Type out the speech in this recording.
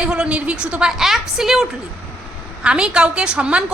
হলো নির্ভীক সুতপা। অ্যাবসলিউটলি আমি কাউকে সম্মান।